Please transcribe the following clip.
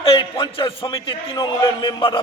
এই পঞ্চায়েত সমিতির তৃণমূলের মেম্বাররা।